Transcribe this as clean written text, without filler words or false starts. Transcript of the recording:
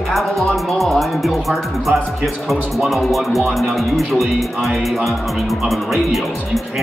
Avalon Mall. I am Bill Hart from Classic Hits Coast 101.1. Now, usually I'm in radio, so you can't.